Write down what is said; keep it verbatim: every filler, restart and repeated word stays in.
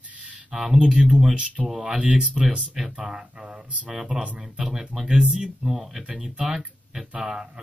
Многие думают, что AliExpress — это своеобразный интернет-магазин, но это не так. Это